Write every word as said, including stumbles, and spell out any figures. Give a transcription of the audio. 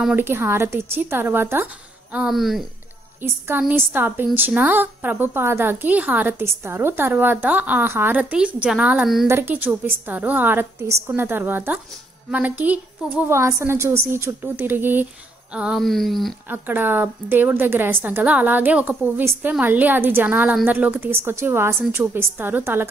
రాముడికి హారతి ఇచ్చి తర్వాత ఇస్కాన్ని స్థాపించిన ప్రభుపాదకి హారతి ఇస్తారు. తర్వాత ఆ హారతి జనాలందరికీ చూపిస్తారు. హారతి తీసుకున్న తర్వాత మనకి పువ్వు వాసన చూసి చుట్టూ తిరిగి అక్కడ దేవుడి దగ్గర వేస్తాం కదా, అలాగే ఒక పువ్వు ఇస్తే మళ్ళీ అది జనాలందరిలోకి తీసుకొచ్చి వాసన చూపిస్తారు. తల.